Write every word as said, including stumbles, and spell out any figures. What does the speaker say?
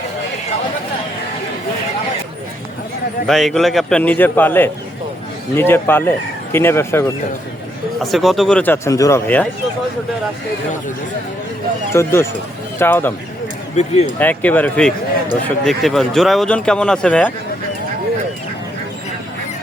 ভাই, এগুলো কি আপনার নিজের পালে? নিজের পালে কিনে ব্যবসা করতে? আচ্ছা, কত করে চাচ্ছেন জোড়া ভাইয়া? চোদ্দোশো চাওয়া দাম, বিক্রি একেবারে ফিক্স। দর্শক দেখতে পান, জোড়ায় ওজন কেমন আছে ভাইয়া?